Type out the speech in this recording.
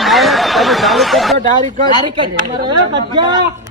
તમે ચાલુ કરજો ડાયરેક્ટ. ડાયરેક્ટ જ. અમારે એ કજ્જા.